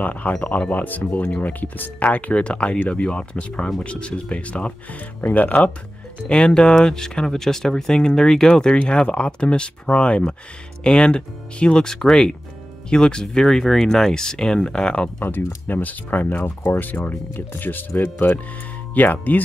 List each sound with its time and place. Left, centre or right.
0.0 s speech: left
6.2 s speech: centre
15.1 s speech: left